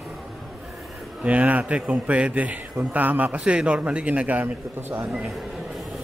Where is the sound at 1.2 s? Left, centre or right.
Centre.